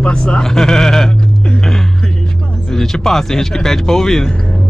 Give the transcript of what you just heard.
Passar. A gente passa. A gente passa, tem gente que pede pra ouvir, né?